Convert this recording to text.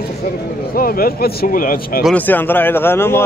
صافي تبقى تسول عاد شحال. قولوا سي عند راعي الغنم.